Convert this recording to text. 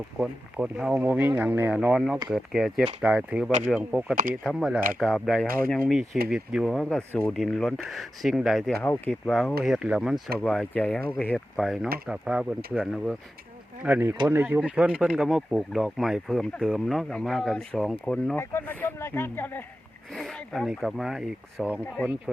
ทุกคน คนเฮาบ่มีหยังแน่นอนเนาะ เกิดแก่เจ็บตายถือว่าเรื่องปกติธรรมดา ตราบใดเฮายังมีชีวิตอยู่ เฮาก็สู้ดิ้นรน สิ่งใดที่เฮาคิดว่าเฮาเฮ็ดแล้วมันสบายใจ เฮาก็เฮ็ดไปเนาะ ก็พาเพื่อนๆ นะเว้ย อันนี้คนในชุมชนเพิ่นก็มาปลูกดอกไม้เพิ่มเติมเนาะ ก็มากันสองคนเนาะ อันนี้ก็มาอีกสองคน